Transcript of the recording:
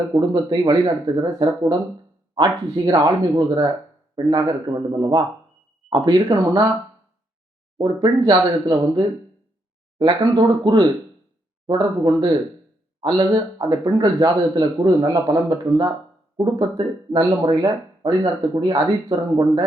குடும்பத்தை வழிநடத்துகிற, சிறப்புடன் ஆட்சி செய்கிற, ஆளுமை கொள்கிற பெண்ணாக இருக்க வேண்டும் அல்லவா? அப்படி இருக்கணும்னா ஒரு பெண் ஜாதகத்தில் வந்து லக்கணத்தோடு குரு தொடர்பு கொண்டு அல்லது அந்த பெண்கள் ஜாதகத்தில் குரு நல்ல பலம் பெற்றிருந்தால் குடும்பத்தை நல்ல முறையில் வழிநடத்தக்கூடிய அதித்திறன் கொண்ட.